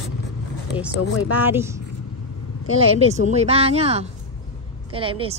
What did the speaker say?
Để số 13 đi. Cây này em để số 13 nhá. Cây này em để số